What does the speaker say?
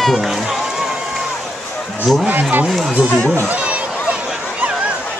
Dragging Rams as he went.